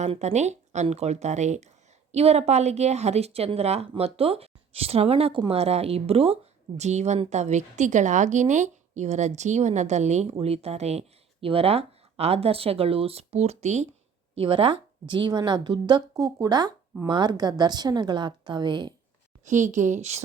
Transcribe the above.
ಅಂತಲೇ ಅಂದ್ಕೊಳ್ತಾರೆ. ಇವರ ಪಾಲಿಗೆ ಹರಿಶ್ಚಂದ್ರ ಮತ್ತು ಶ್ರವಣಕುಮಾರ ಇಬ್ಬರೂ ಜೀವಂತ ವ್ಯಕ್ತಿಗಳಾಗಿಯೇ ಇವರ ಜೀವನದಲ್ಲಿ ಉಳಿತಾರೆ. ಇವರ ಆದರ್ಶಗಳು, ಸ್ಫೂರ್ತಿ ಇವರ ಜೀವನದುದ್ದಕ್ಕೂ ಕೂಡ ಮಾರ್ಗದರ್ಶನಗಳಾಗ್ತವೆ. ಹೀಗೆ.